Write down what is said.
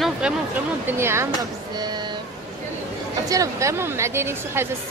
Vraiment vraiment الدنيا عامرة بزاف، عرفتي راه vraiment مع دايرين شي حاجة.